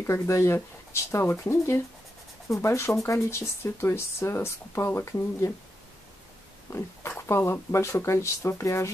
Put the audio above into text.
Когда я читала книги в большом количестве, то есть скупала книги, покупала большое количество пряжи.